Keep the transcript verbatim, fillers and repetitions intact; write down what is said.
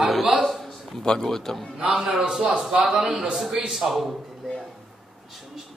Бхагаватам. Намна расу аспаданам расукай саху.